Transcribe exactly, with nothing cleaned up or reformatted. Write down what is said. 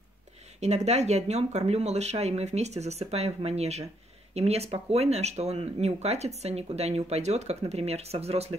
Иногда я днем кормлю малыша, и мы вместе засыпаем в манеже. И мне спокойно, что он не укатится, никуда не упадет, как, например, со взрослой.